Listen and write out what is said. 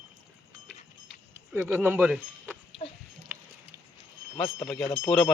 एकच नंबर आहे. मस्त पैकी आता पोरं.